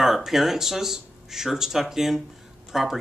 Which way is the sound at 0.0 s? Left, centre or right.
Centre.